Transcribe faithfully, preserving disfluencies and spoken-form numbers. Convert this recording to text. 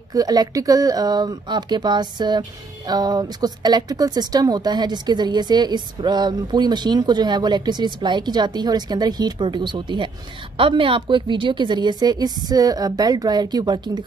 Electrical आपके पास इसको electrical system होता है जिसके ज़रिए से इस पूरी मशीन को जो है वो इलेक्ट्रिसिटी सप्लाई की जाती है और इसके अंदर हीट प्रोड्यूस होती है। अब मैं आपको एक वीडियो के ज़रिए से इस बेल्ट ड्रायर की वर्किंग।